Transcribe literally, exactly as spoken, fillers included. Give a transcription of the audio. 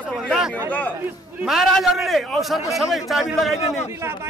भन्दा महाराजहरूले अवसरको सबै चाबी लगाइदिने।